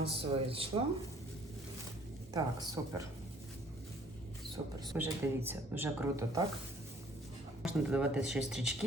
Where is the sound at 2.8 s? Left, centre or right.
Centre.